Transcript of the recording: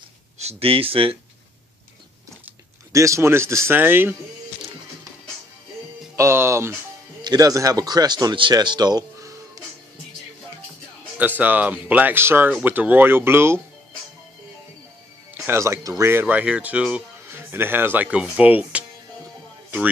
It's decent. This one is the same. It doesn't have a crest on the chest though. It's a black shirt with the royal blue. Has like the red right here too. And it has like the Volt 3.